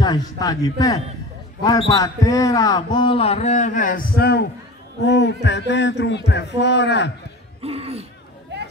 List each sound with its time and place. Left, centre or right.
0.0 s a man's voice: centre; by 7.1 s left
7.6 s speech: right